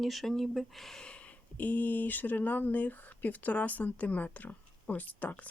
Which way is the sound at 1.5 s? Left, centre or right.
Left.